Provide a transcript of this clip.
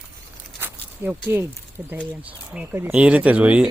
એવું કે બધા એમ. મેં કદી એ રીતે જ હોય.